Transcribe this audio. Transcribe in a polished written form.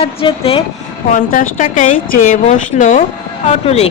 যেতে 50 টাকাই চেয়ে বসলো অটো।